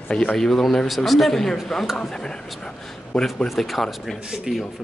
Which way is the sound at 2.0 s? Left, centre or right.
Centre.